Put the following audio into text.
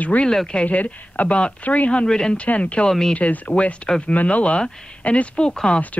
Relocated about 310 kilometers west of Manila and is forecast to